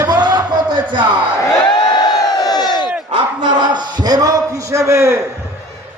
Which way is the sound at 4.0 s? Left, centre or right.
Right.